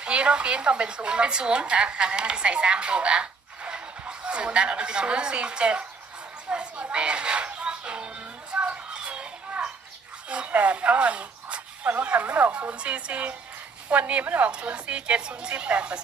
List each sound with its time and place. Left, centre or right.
0.0 s speech: right
6.5 s music: right
8.5 s children playing: right
10.2 s a sound: right
11.9 s speech: right
12.7 s speech: right